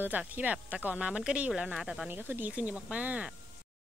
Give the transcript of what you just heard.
จากที่แบบแต่ก่อนมามันก็ดีอยู่แล้วนะ แต่ตอนนี้ก็คือดีขึ้นเยอะมากๆ